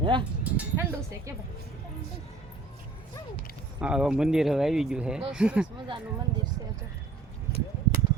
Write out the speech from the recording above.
હે? ઠંડુ છે કે ભાઈ? હા, હવે મંદિર હવે આવી ગયું છે. બહુ સરસ મજાનું મંદિર છે જો.